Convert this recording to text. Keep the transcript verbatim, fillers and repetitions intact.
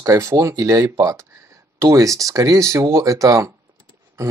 iPhone или iPad. То есть, скорее всего, это.